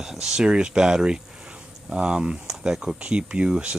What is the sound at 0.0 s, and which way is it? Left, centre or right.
Speech, centre.